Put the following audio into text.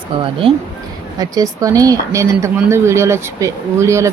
Cut చేసుకొని నేను ఇంతకుముందు వీడియోలో.